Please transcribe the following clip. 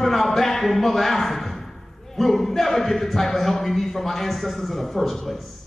Our back on Mother Africa, we'll never get the type of help we need from our ancestors in the first place.